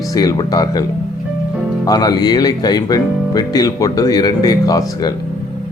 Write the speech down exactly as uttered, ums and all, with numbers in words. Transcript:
செயல்பட்டார்கள். ஆனால் ஏழை கைம்பெண் பெட்டியில் போட்டது இரண்டே காசுகள்.